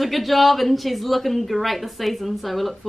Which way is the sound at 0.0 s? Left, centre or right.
Centre.